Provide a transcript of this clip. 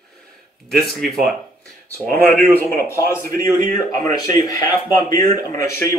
This is gonna be fun. So what I'm gonna do is I'm gonna pause the video here. I'm gonna shave half my beard. I'm gonna show you